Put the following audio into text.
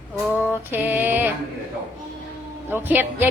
โอเค โอเคยาย